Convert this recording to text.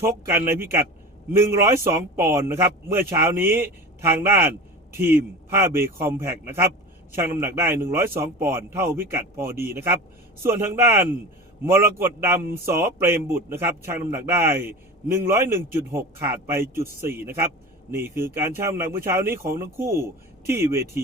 ชกกันในพิกัด 102 ปอนด์นะครับ เมื่อเช้านี้ทางด้านทีมผ้าเบรกคอมแพคนะครับชั่งน้ำหนักได้ 102 ปอนด์เท่าพิกัดพอดีนะครับ ส่วนทางด้านมรกตดำสอเปรมบุตรนะครับชั่งน้ำหนักได้ 101.6 ขาดไปจุด4นะครับ นี่คือการชั่งน้ำหนักเมื่อเช้านี้ของทั้งคู่ที่เวที